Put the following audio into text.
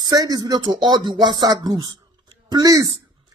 Send this video to all the WhatsApp groups. Please.